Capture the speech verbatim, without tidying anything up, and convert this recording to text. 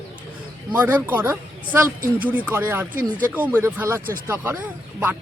Murder করে, self injury করে আর কি, নিজেকেও মেরে ফেলার চেষ্টা করে, বাট।